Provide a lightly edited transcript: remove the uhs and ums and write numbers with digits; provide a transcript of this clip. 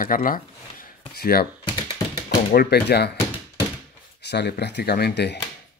Sacarla, si ya con golpes ya sale prácticamente.